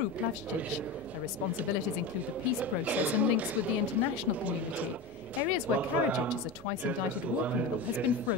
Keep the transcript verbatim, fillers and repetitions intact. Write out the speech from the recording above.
Plavšić. Her responsibilities include the peace process and links with the international community, areas where Karadzic is a twice indicted war criminal has been frozen.